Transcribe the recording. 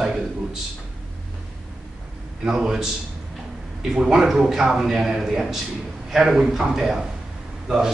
Of the goods. In other words, if we want to draw carbon down out of the atmosphere, how do we pump out those